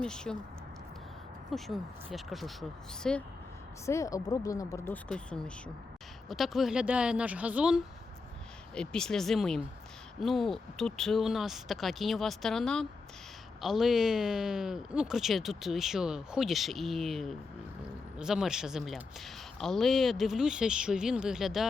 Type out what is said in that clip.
Сумішю. В общем, я ж кажу, що все оброблено бордоською сумішю. Отак виглядає наш газон після зими. Ну, тут у нас така тіньова сторона, але, ну, коротше, тут ще ходиш і замерша земля. Але дивлюся, що він виглядає.